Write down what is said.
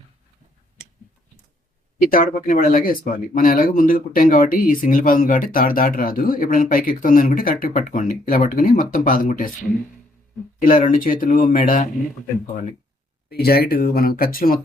ఈ తాడు పక్కన పడేలాగా వేసుకోవాలి. మనం ఎలాగో ముందుగా కుట్టాం కాబట్టి ఈ సింగిల్ పాదం కాబట్టి తాడు దాటి రాదు. ఎప్పుడైనా పైకి ఎక్కుతుంది అనుకుంటే కరెక్ట్గా పట్టుకోండి. ఇలా పట్టుకుని మొత్తం పాదం కుట్టేసుకోండి. ఇలా రెండు చేతులు మెడ అన్ని కుట్టేసుకోవాలి. ఈ జాకెట్ మనం ఖర్చులు మొత్తం.